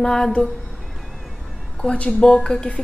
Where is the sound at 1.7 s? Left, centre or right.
Left.